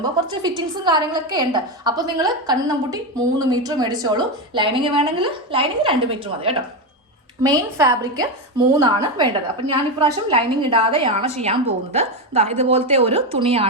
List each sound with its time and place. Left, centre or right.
0.0 s a woman's voice: centre